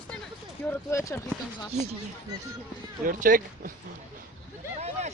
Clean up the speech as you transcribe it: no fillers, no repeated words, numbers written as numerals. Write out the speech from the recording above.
Юра, твоя черга там запис. Юрчик.